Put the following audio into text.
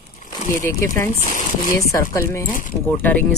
ये देखिए फ्रेंड्स, ये सर्कल में है, गोटा रिंग।